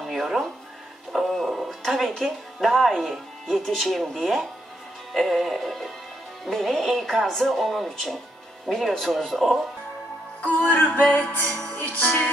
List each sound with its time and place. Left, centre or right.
0.0 s a sound: centre
1.1 s speech: centre
10.4 s music: left